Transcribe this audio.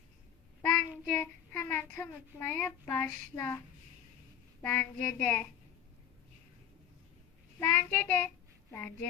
Bence hemen tanıtmaya başla. Bence de. Bence de. Bence.